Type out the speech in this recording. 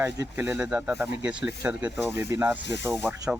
आयोजित केलेले जातात. आम्ही गेस्ट लेक्चर घेतो, वेबिनार्स घेतो, वर्कशॉप.